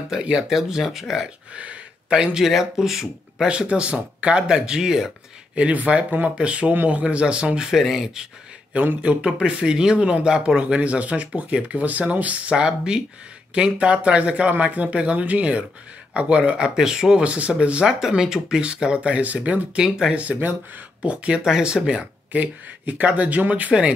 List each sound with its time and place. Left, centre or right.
0.1 s speech: centre
1.5 s speech: right
2.4 s speech: centre
3.4 s speech: right
7.8 s speech: centre
9.0 s speech: right
12.5 s speech: centre
17.8 s speech: centre; by 19.8 s right
19.8 s speech: centre
20.2 s speech: right
21.5 s speech: centre
22.3 s speech: right